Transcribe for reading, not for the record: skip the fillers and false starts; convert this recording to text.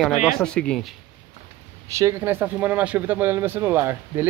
O negócio é o seguinte. Chega que nós tá filmando na chuva e tá molhando meu celular, beleza?